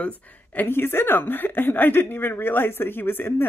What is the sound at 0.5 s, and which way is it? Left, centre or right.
A woman's voice, left.